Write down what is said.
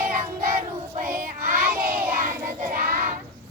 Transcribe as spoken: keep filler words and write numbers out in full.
रंगरूप हे आले या नगरा.